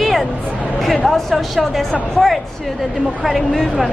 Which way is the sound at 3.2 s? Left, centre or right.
Centre.